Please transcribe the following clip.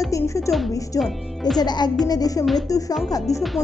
324 জন। এছাড়া একদিনে দেশে মৃত্যুর সংখ্যা 200।